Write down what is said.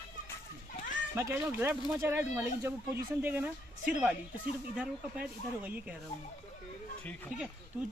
मैं कह रहा हूँ लेफ्ट घुमा चाहे राइट घुमा, लेकिन जब वो पोजीशन देगा ना सिर वाली, तो सिर्फ इधर होगा पैर, इधर होगा, ये कह रहा हूँ। ठीक है। ठीक है, तू।